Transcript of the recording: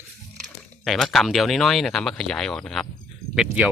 ได้มากำเดียวน้อยๆนะครับมาขยายออกนะครับ เม็ดเดียว